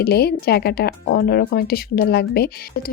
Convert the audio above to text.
দিলে জায়গাটা অন্যরকম একটা সুন্দর লাগবে।